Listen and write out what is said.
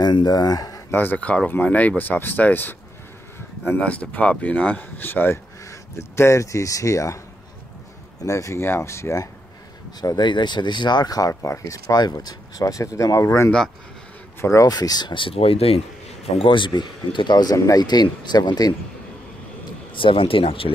And that's the car of my neighbors upstairs. And that's the pub, you know. So the dirt is here and everything else, yeah. So they said, this is our car park, it's private. So I said to them, I'll rent that for the office. I said, what are you doing? From Gosby in 2018, 17 actually.